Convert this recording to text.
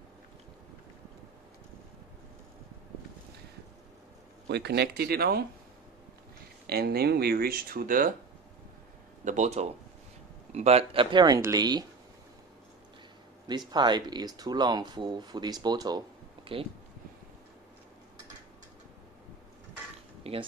We connected it on, and then we reach to the bottle. But apparently this pipe is too long for this bottle. Okay, you can